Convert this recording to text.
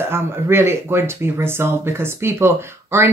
really going to be resolved because people are